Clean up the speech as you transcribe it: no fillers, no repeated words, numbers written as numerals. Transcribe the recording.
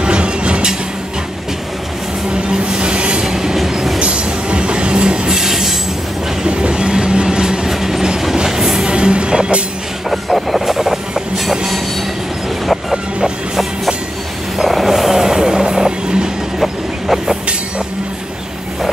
(no speech)